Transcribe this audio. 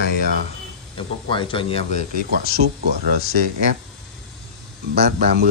Này em có quay cho anh em về cái quả súp của RCF bát 30.